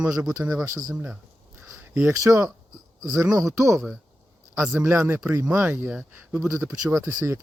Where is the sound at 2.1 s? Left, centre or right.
Right.